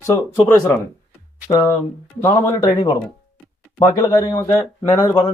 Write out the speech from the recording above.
സൂപ്പർവൈസറാണ്. നാളെ മുതൽ ട്രെയിനിങ് തുടങ്ങും. ബാക്കിയുള്ള കാര്യങ്ങളൊക്കെ മാനേജർ പറഞ്ഞു.